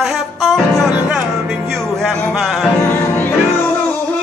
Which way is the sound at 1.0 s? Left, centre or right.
Centre.